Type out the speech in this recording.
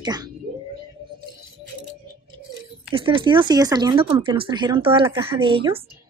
Este vestido sigue saliendo, como que nos trajeron toda la caja de ellos.